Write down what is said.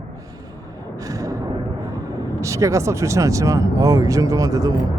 시계가 썩 좋진 않지만 이 정도만 돼도 뭐.